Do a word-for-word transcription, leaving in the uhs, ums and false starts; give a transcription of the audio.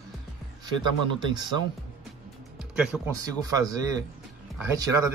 Feita a manutenção, porque aqui eu consigo fazer a retirada.